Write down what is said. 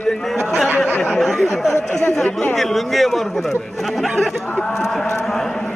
లుంగి లుంగి ఏమనుకున్నాడు.